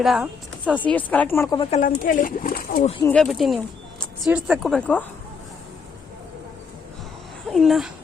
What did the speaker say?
ಗಿಡ. So seeds collect ಮಾಡ್ಕೋಬೇಕಲ್ಲ ಅಂಥೇಳಿ ಅವು ಹಿಂಗೆ ಬಿಟ್ಟು ನೀವು ಸೀಡ್ಸ್ ತಕ್ಕೋಬೇಕು ಇನ್ನು.